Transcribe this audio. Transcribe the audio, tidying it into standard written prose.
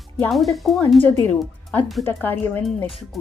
ಯಾವುದಕ್ಕೂ ಅಂಜದಿರು, ಅದ್ಭುತ ಕಾರ್ಯವನ್ನೆಸಗು.